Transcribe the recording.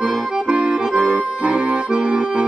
(no speech)